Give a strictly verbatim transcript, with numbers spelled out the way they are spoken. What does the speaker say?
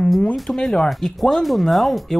muito melhor. E quando não, eu